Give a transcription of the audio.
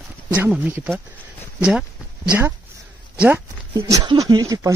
जा मम्मी के पास, जा जा जा जा मम्मी के पास।